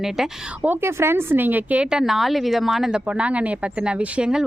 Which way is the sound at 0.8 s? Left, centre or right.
Right.